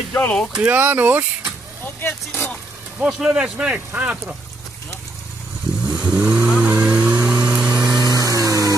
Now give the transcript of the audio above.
Gyalog. János! Most lövesd meg, hátra!